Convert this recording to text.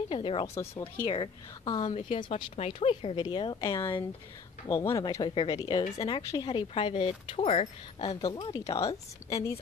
Know they were also sold here. If you guys watched my Toy Fair video, and well, one of my Toy Fair videos, and I actually had a private tour of the La-Ti-Das, and these